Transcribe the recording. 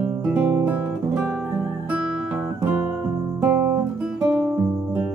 (no speech)